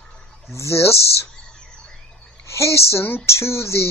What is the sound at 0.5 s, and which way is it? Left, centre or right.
Speech, left.